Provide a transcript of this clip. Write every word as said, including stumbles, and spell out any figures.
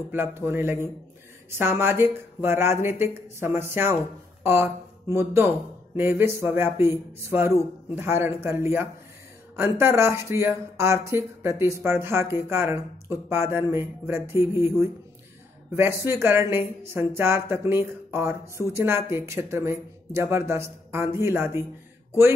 उपलब्ध होने लगी। सामाजिक व राजनीतिक समस्याओं और मुद्दों ने विश्वव्यापी स्वरूप धारण कर लिया। अंतर्राष्ट्रीय आर्थिक प्रतिस्पर्धा के कारण उत्पादन में वृद्धि भी हुई। वैश्वीकरण ने संचार तकनीक और सूचना के क्षेत्र में जबरदस्त आंधी ला दी। कोई।